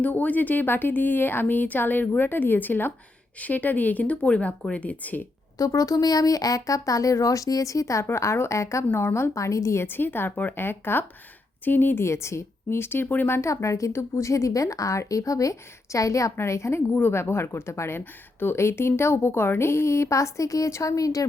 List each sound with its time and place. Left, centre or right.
0.0 s speech: left
5.5 s speech: left
8.0 s a woman's voice: left
8.9 s speech: left
9.1 s a woman's voice: left
9.8 s speech: left
12.0 s a woman's voice: left
13.5 s a woman's voice: left
16.4 s a woman's voice: left